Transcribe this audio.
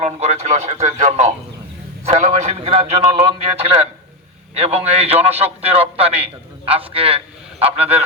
Loan করেছিল সেচের জন্য, স্যালো মেশিন কেনার জন্য লোন দিয়েছিলেন এবং এই জনশক্তি রপ্তানি আজকে আপনাদের।